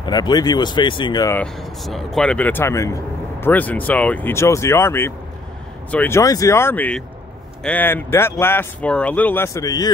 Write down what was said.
And I believe he was facing quite a bit of time in prison, so he chose the Army. So he joins the Army, and that lasts for a little less than a year.